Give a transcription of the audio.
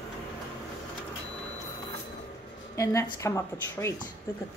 And that's come up a treat. Look at